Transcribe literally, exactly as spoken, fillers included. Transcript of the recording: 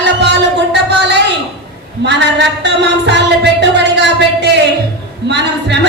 పాలు గుంటపాలై మన రక్త మాంసాలను పెట్టుబడిగా పెట్టి మనం శ్రమ.